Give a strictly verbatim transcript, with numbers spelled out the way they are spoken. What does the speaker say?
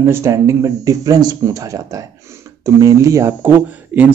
Understanding में difference पूछा जाता है। तो मेनली आपको इन।